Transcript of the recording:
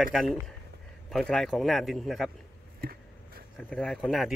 การพังทลายของหน้าดินนะครับ การพังทลายของหน้าดิน